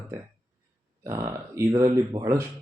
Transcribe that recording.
ಇದರಲ್ಲಿ ಬಹಳಷ್ಟು.